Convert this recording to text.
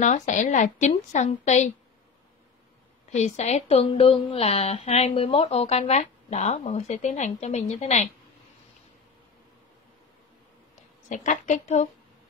Nó sẽ là 9 cm thì sẽ tương đương là 21 ô canvas. Đó, mọi người sẽ tiến hành cho mình như thế này. Sẽ cắt kích thước.